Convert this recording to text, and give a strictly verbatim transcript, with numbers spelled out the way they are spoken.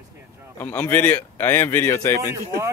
I'm, I'm video. I am videotaping.